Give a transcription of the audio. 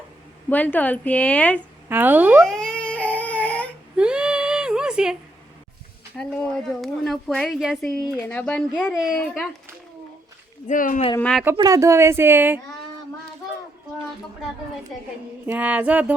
બોલ તો અલ્ફેશ, હાઉ શું છે? હાલો, જો હું ને અફુ આવી ગયા છે એના બન ઘેરે કા. જો અમારા માં કપડાં ધોવે છે. હા, જો.